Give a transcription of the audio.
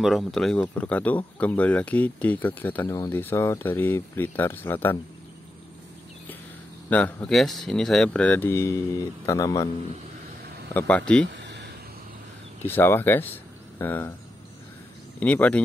Warahmatullahi wabarakatuh. Kembali lagi di kegiatan Wong Deso dari Blitar Selatan. Nah, oke guys, ini saya berada di tanaman padi di sawah guys. Nah, ini padinya.